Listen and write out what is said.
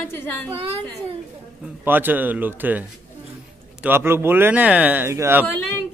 5 लोग थे। तो आप लोग बोले ना आप?